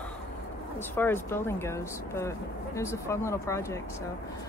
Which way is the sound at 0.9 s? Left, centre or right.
Centre.